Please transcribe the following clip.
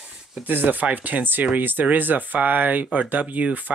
But this is a 510 series. There is a 5 or W5.